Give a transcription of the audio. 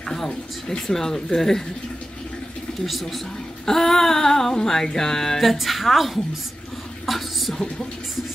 Out. They smell good. They're so soft. Oh my God. The towels are so